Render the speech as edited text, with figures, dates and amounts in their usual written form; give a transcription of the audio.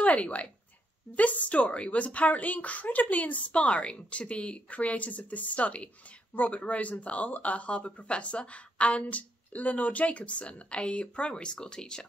Anyway, this story was apparently incredibly inspiring to the creators of this study, Robert Rosenthal, a Harvard professor, and Lenore Jacobson, a primary school teacher.